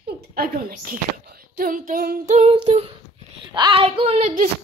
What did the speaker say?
I'm gonna kick you. Dun, dun, dun, dun. I'm gonna just.